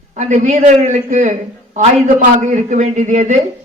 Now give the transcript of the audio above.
அந்த வீரர்களுக்கு ஆயுதமாக இருக்க வேண்டியது எது?